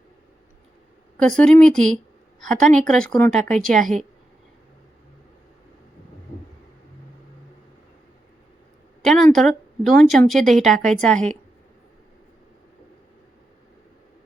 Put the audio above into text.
कसुरी मेथी हाताने क्रश करून टाकायची आहे. त्यानंतर 2 चमचे दही टाकायचं आहे.